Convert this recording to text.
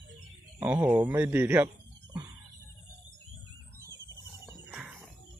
โอ้โห ไม่ดีดครับ